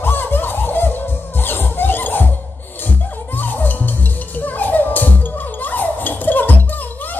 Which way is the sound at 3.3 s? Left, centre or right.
Left.